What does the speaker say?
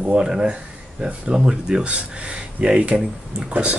Agora, né? É, pelo amor de Deus. E aí querem me crucificar.